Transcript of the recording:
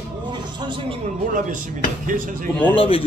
우리 선생님을 몰라 뵀습니다. 개 선생님. 몰라 뵈지.